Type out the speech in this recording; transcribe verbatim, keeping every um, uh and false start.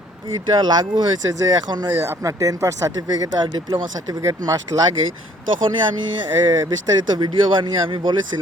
এটা লাগু হয়েছে যে এখন আপনার ten pass certificate আর diploma certificate must লাগে, তখনই আমি বিস্তারিত ভিডিও বানিয়ে আমি বলেছিলাম।